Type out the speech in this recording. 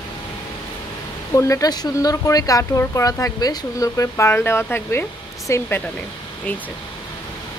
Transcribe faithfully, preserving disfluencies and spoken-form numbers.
ওড়নাটা সুন্দর করে কাটওয়ার্ক করা থাকবে, সুন্দর করে পার্ল দেওয়া থাকবে সেম প্যাটার্নে। এই যে।